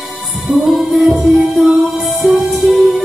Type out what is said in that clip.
Сповнать вінок.